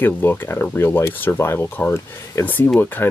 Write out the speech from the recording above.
A look at a real life survival card and see what kind